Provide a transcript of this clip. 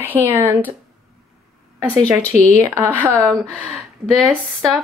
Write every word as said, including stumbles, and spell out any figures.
Hand S H I T. Um, this stuff.